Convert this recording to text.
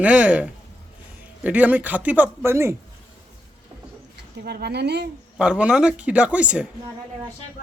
নে, এটি আমি খাতি পারবানি? খাতে পারবা না নে? পারবো না। না কি ডাক হইছে? নড়ালে বাসায়।